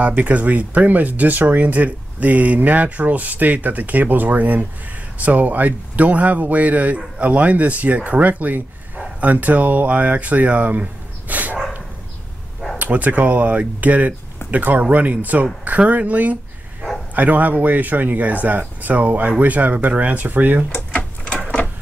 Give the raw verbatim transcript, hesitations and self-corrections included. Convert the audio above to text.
Uh, because we pretty much disoriented the natural state that the cables were in. So I don't have a way to align this yet correctly until I actually, um, what's it called, uh, get it, the car running. So currently, I don't have a way of showing you guys that. So I wish I have a better answer for you.